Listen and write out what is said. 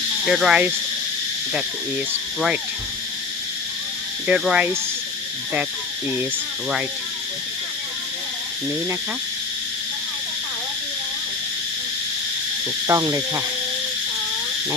The rice that is right. The rice that is right. นี้นะคะ ถูกต้องเลยค่ะ